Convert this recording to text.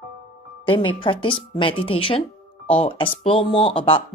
They may practice meditation or explore more about